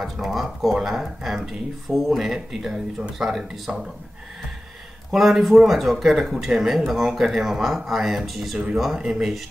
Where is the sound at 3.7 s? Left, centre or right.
Centre.